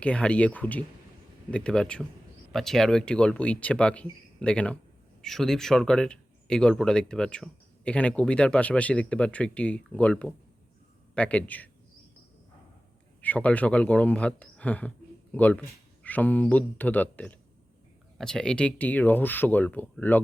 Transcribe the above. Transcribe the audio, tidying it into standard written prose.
কে হারিয়ে খুঁজি, দেখতে পাচ্ছ। পাচ্ছি আরও একটি গল্প, ইচ্ছে পাখি, দেখে নাও। সুদীপ সরকারের এই গল্পটা দেখতে পাচ্ছ। এখানে কবিতার পাশাপাশি দেখতে পাচ্ছ একটি গল্প, প্যাকেজ। সকাল সকাল গরম ভাত, গল্প সম্বুদ্ধ দত্তের। আচ্ছা, এটি একটি রহস্য গল্প।